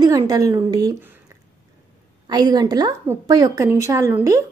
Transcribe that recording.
గంటల నుండి 5 గంటల 31 నిమిషాల నుండి.